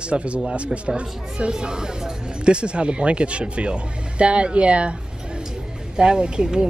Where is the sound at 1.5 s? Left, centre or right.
Right.